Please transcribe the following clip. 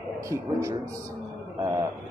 Keith Richards.